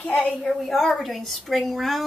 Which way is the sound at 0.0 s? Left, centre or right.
Centre.